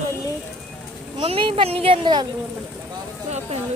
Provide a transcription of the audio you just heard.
Mummy पन्नी के अंदर आलू।